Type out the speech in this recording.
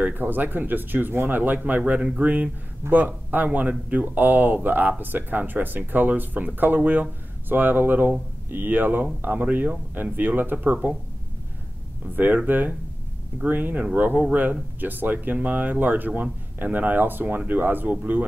Colors. I couldn't just choose one. I liked my red and green, but I wanted to do all the opposite contrasting colors from the color wheel. So I have a little yellow, amarillo, and violeta purple, verde, green, and rojo red, just like in my larger one. And then I also want to do azul blue.